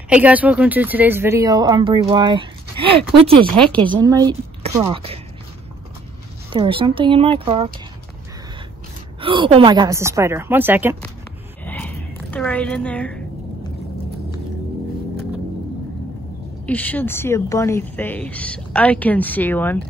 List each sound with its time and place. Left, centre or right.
0.1 s speech: centre
3.5 s speech: centre
3.8 s a woman's voice: centre
6.5 s speech: centre
9.2 s speech: centre
11.6 s a sound: centre
16.6 s speech: centre